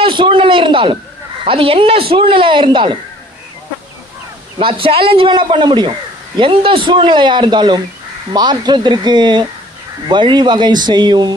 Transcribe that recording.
சூழ்நிலை இருந்தாலும், அது என்ன சூழ்நிலையா இருந்தாலும், நான் சேலஞ்ச் வேணா பண்ண முடியும். எந்த சூழ்நிலையா இருந்தாலும் மாற்றத்திற்கு வழிவகை செய்யும்.